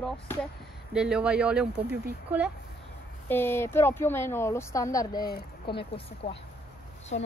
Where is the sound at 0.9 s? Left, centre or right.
Centre.